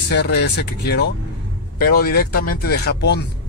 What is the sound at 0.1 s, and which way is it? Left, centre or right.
Speech, left.